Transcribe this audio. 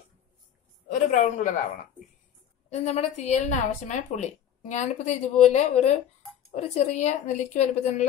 ഒരു brown colour ആവണം. ഇത് നമ്മുടെ തീയലിന് ആവശ്യമായ പുളി. ഞാനിപ്പോൾ ഇതുപോലെ ഒരു ചെറിയ നെല്ലിക്ക വലുപ്പത്തിനുള്ള